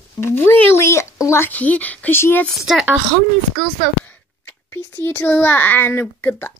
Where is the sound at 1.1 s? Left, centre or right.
Left.